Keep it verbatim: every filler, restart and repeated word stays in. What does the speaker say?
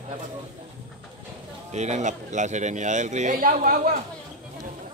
Miren la, la serenidad del río. ¡Ey, agua, agua!